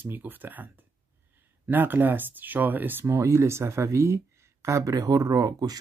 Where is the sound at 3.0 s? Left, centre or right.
Right.